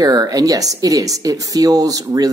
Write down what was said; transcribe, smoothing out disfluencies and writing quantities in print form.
And yes, it is. It feels really